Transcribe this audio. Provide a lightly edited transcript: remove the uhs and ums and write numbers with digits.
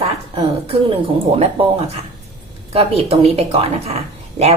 สักครึ่งหนึ่งของหัวแม่โป้งอะค่ะ ก็บีบตรงนี้ไปก่อนนะคะ แล้ว